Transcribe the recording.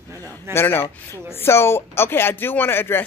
No, no, no. So, okay, I do want to address